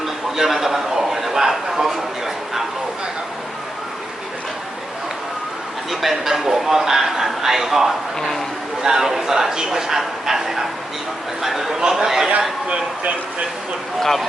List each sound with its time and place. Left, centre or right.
0.0 s a man's voice: centre
5.9 s a man's voice: centre
12.6 s speech: right
14.0 s speech: centre